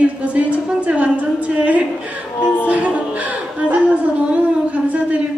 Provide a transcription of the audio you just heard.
저희 첫 번째 완전체 팬싸 와주셔서 너무너무 감사드리고.